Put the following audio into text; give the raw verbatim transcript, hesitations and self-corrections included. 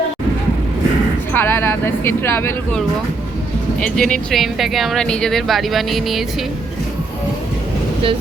সারা রাত আজকে ট্রাভেল করব, এর জন্যই ট্রেনটাকে আমরা নিজেদের বাড়ি বানিয়ে নিয়েছি।